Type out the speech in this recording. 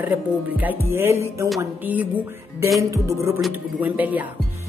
República e que ele é um antigo dentro do grupo político do MPLA.